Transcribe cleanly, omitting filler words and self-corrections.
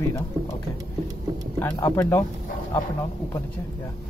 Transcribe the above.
ना? Okay. And up and down, up and down, ऊपर नीचे, yeah.